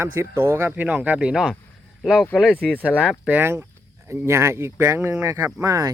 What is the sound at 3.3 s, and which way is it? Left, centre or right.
Speech, right.